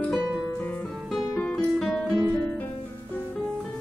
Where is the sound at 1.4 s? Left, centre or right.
Centre.